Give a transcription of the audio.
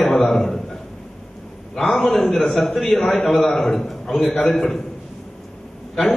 அவதாரம் எடுத்தார். ராமன் என்கிற சத்திரியனாய் அவதாரம் எடுத்தார். அவங்க கதைப்படி.